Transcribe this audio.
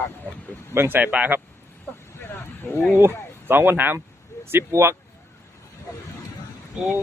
เบิ่งใส่ปลาครับ โอ้สองคนหาม10 บวก โอ้